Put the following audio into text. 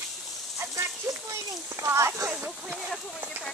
I've got two bleeding spots. Okay, we'll clean it up when we get back.